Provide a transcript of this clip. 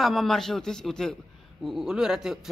A ma marché, u tɛ olu yɛrɛ tɛ.